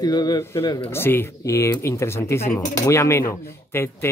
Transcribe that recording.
De leer, ¿verdad? Sí, y interesantísimo, muy ameno. Te